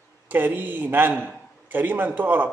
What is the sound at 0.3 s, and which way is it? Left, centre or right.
Speech, right.